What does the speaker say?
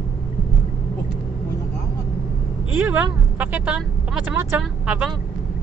Oh, banyak amat. Iya bang, paketan, macam-macam. Abang.